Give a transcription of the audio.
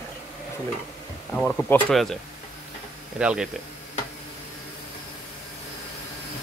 আসলে আমার খুব কষ্ট হয়ে যায় এটা আলগাইতে।